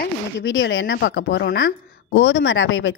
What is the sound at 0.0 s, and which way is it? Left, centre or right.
A woman's voice, left.